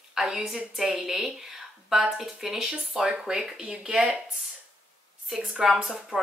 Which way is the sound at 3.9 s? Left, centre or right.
Right.